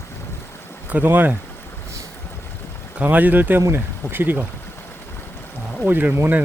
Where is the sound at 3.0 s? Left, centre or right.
Right.